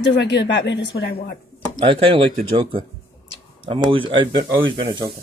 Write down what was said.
The regular Batman is what I want. I kind of like the Joker. I've always been a Joker.